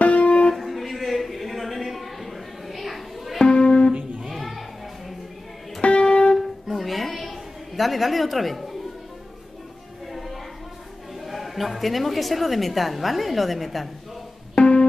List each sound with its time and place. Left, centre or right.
0.0 s music: left
0.6 s a sound: centre
3.4 s music: left
4.3 s music: centre
5.8 s music: left
6.3 s music: centre
11.1 s a woman's voice: centre
14.6 s music: left